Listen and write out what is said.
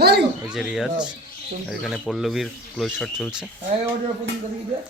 ওই যে রিয়াজ, আর এখানে পল্লবীর ক্লোজ শট চলছে।